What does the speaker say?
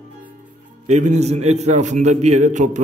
Evinizin etrafında bir yere toprak.